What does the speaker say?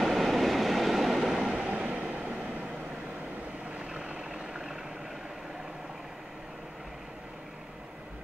(no speech)